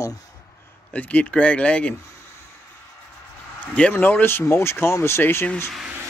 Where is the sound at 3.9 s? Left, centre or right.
Left.